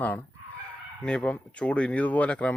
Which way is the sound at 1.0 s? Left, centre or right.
Centre.